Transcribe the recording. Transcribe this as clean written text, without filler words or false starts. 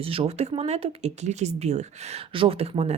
Жовтих монеток і кількість білих. Жовтих монеток.